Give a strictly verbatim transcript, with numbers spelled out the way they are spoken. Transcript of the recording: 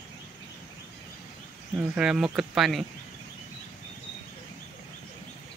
सगळ्या मुकत पाणी.